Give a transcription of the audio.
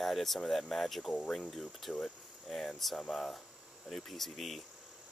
Added some of that magical ring goop to it and some a new PCB.